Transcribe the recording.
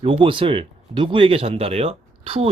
요것을 누구에게 전달해요? To.